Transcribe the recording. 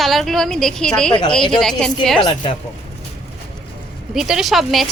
কালারগুলো আমি দেখিয়ে দিই। এই যে দেখেন ভিউয়ার্স, ভিতরে সব।